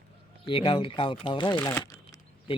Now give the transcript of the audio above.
ఏ cover cover cover ఇలాగ.